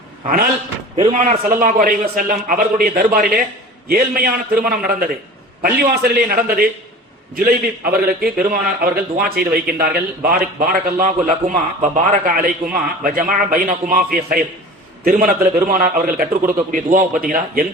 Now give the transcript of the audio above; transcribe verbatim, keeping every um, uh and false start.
ஆனால் பெருமானார் ஸல்லல்லாஹு அலைஹி வஸல்லம் அவர்களுடைய தர்பாரிலே ஏழ்மையான திருமணம் நடந்தது, பள்ளிவாசலிலே நடந்தது. ஜுலைபீப் அவர்களுக்கு பெருமானார் அவர்கள் துஆ செய்து வைக்கின்றார்கள். பாரிக் பாரக்கல்லாஹு லகுமா வ பாரக அலைக்குமா வ ஜமஅ பைனகுமா ஃபீ கைர். திருமணத்தில் பெருமானார் அவர்கள் கற்றுக் கொடுக்கக்கூடிய துஆவை பார்த்தீங்களா?